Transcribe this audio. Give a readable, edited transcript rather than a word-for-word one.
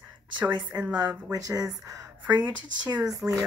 Choice in love, which is for you to choose, Leo.